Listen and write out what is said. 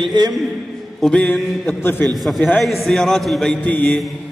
الأم وبين الطفل. ففي هاي الزيارات البيتية.